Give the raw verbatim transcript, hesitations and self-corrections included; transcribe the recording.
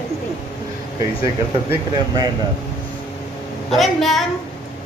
कैसे करते देख रहे हैं मैनर। अरे मैम।